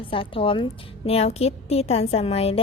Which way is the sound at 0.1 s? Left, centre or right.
Left.